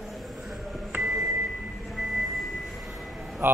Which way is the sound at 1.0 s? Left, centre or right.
Centre.